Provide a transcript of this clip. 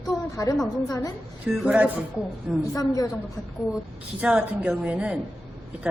보통 다른 방송사는 교육을 하지. 받고 2, 3개월 정도 받고. 기자 같은 경우에는 일단.